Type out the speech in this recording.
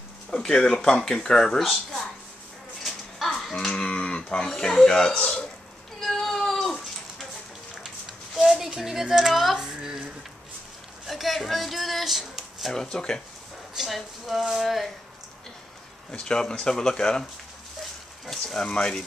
Okay, little pumpkin carvers. Pumpkin guts. No! Daddy, can you get that off? I can't really do this. Hey, well, it's okay. My blood. Nice job. Let's have a look at them. That's a mighty